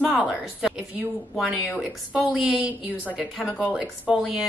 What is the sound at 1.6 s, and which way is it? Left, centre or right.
Speech, left.